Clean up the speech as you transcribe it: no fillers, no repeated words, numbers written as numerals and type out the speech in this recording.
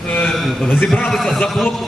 Зібралися за блок.